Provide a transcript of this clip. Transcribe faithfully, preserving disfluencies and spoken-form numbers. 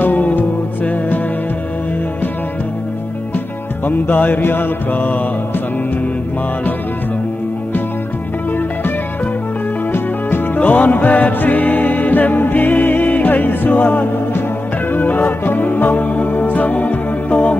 Che pam dai rial ka chan ma lo zong don ve chi nem hi ngai zual la ton mang chang to.